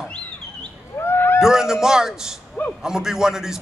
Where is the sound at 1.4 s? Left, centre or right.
Centre.